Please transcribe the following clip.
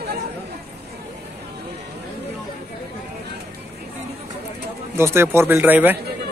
दोस्तों ये 4 wheel drive है।